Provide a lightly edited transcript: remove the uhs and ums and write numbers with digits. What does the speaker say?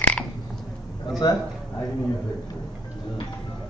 What's that? I give me a victory.